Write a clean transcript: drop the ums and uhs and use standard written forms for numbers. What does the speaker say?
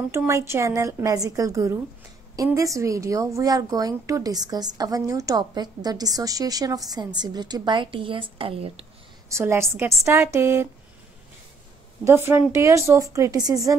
Welcome to my channel Magical Guru. In this video, we are going to discuss our new topic, The Dissociation of Sensibility by T.S. Eliot. So let's get started. The frontiers of criticism.